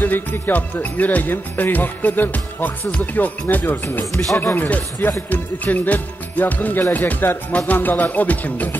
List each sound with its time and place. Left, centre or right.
0.0 s speech: left